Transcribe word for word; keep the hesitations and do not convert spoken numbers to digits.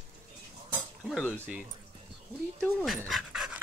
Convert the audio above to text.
Come here, Lucy. What are you doing?